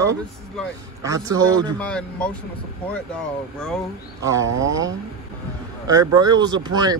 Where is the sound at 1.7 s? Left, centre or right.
Centre.